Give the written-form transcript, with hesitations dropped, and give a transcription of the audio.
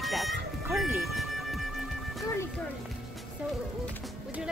That's curly. Curly, curly. So, would you